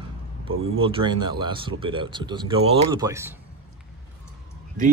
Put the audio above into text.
But we will drain that last little bit out so it doesn't go all over the place. The